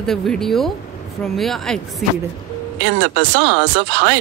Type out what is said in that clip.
The video from your Exeed. In the bazaars of